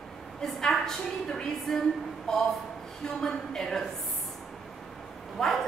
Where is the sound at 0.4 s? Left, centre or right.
Centre.